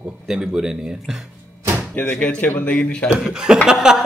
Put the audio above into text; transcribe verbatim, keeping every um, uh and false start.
इतने भी बुरे नहीं है। ये देखे अच्छे बंदे की निशानी।